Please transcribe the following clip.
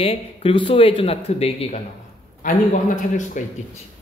개, 그리고 so as not 4개가 나와. 아닌 거 하나 찾을 수가 있겠지.